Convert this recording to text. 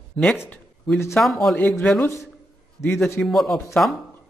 Next, we'll sum all x values. This is the symbol of sum.